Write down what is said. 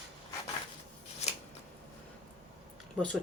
บทสวด